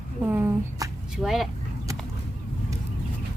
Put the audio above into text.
อืม ช่วยแหละ